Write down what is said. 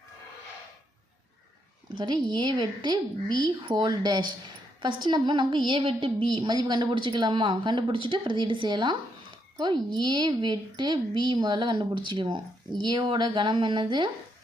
Sorry, ஏ வெட்டு B whole dash. First நம்ம நமக்கு ஏ வெட்டு பி மதிப்பு கண்டுபிடிச்சிக்கலாமா? கண்டுபிடிச்சிட்டு பிரதியீடு செய்யலாம். இப்போ ஏ வெட்டு பி முதல்ல கண்டுபிடிச்சிக்குவோம். ஏவோட கணம் என்னது?